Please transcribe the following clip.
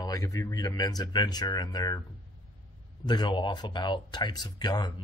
Like if you read a men's adventure and they go off about types of guns.